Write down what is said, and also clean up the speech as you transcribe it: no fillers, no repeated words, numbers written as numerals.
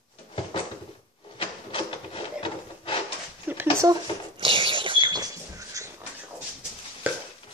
Pencil.